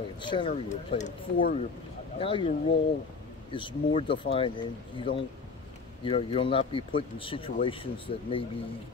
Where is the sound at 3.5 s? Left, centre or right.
Centre.